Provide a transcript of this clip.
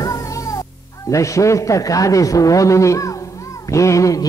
La scelta cade su uomini pieni di